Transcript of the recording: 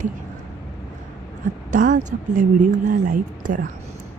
आत्ताच आपल्या व्हिडिओला लाईक करा.